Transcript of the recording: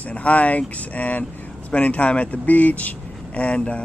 And hikes and spending time at the beach and